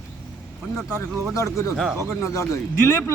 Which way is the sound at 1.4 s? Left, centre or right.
Left.